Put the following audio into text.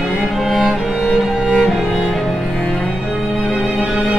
(no speech)